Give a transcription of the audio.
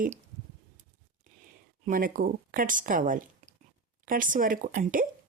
మనకు కట్స్ కావాలి. కట్స్ వరకు అంటే.